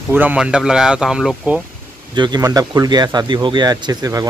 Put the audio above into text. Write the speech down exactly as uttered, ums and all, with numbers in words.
पूरा मंडप लगाया था हम लोग को, जो कि मंडप खुल गया, शादी हो गया अच्छे से भगवान।